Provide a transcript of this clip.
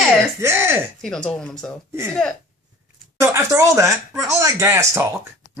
Gas? Yeah. He done told on himself. Yeah. See that? So after all that, right, all that gas talk,